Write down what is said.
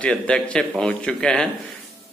अध्यक्ष पहुंच चुके हैं।